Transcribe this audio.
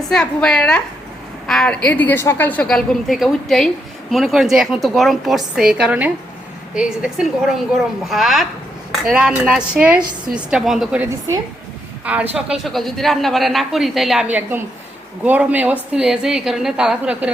আপু ভাইয়েরা। আর এদিকে সকাল সকাল ঘুম থেকে উঠটাই মনে করেন যে এখন তো গরম পড়ছে, এই কারণে এই যে দেখছেন গরম গরম ভাত, রান্না শেষ, সুইচটা বন্ধ করে দিছি। আর সকাল সকাল যদি রান্না বান্না না করি তাহলে আমি একদম গরমে অস্থির হয়ে যাই, এই কারণে তাড়াহুড়া করে।